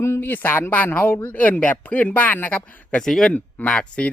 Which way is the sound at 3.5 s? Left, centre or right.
Centre.